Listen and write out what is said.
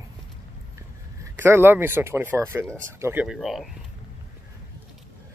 Because I love me some 24 Hour Fitness. Don't get me wrong.